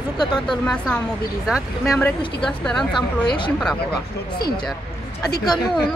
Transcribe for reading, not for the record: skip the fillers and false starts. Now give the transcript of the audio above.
Văzut că toată lumea s-a mobilizat, mi-am recâștigat speranța în Ploiești și în Prahova, sincer. Adică nu.